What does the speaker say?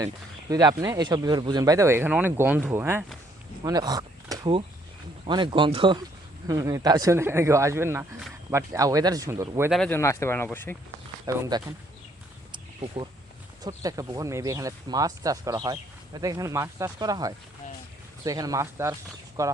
যদি আপনি এসব বিষয়ে বুঝেন। বাই the এখানে অনেক গন্ধ, হ্যাঁ, অনেক অনেক গন্ধ, তার জন্য এখানে কেউ আসবেন না। বাট ওয়েদার সুন্দর, ওয়েদারের জন্য আসতে পারেন অবশ্যই। এবং দেখেন পুকুর, ছোট্ট একটা পুকুর, মেবি এখানে মাছ চাষ করা হয়। এখানে মাছ চাষ করা হয়, তো এখানে মাছ চাষ করা।